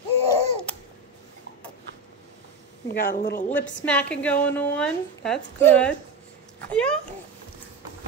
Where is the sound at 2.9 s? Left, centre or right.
Left.